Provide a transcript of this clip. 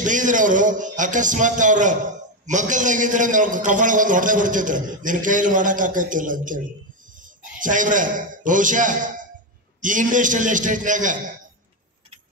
ಬೀದ್ರವರು ಅಕಸ್ಮಾತ್ ಅವ್ರ ಮಗ್ಗಲ್ದಾಗಿದ್ರೆ ನಾವು ಕಪಾಳ ಒಂದು ಹೊಡೆದೇ ಬಿಡ್ತಿದ್ರು, ನಿನ್ನ ಕೈಯಲ್ಲಿ ಮಾಡೋಕ್ಕಾಕೈತಿಲ್ಲ ಅಂತೇಳಿ. ಸಾಹೇಬ್ರ, ಬಹುಶಃ ಈ ಇಂಡಸ್ಟ್ರಿಯಲ್ ಎಸ್ಟೇಟ್ನಾಗ.